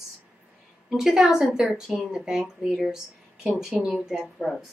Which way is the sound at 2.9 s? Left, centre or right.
Centre.